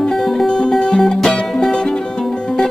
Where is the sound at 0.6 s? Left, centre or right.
Centre.